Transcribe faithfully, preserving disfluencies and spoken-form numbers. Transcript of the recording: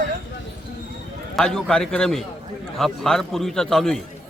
हा जो कार्यक्रम आहे हा फार पूर्वीचा चालू आहे.